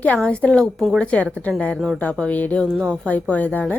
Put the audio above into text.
ആവശ്യത്തിനുള്ള ഉപ്പും കൂടെ ചേർത്തിട്ടുണ്ടായിരുന്നു കേട്ടോ. അപ്പോൾ വീഡിയോ ഒന്ന് ഓഫായി പോയതാണ്.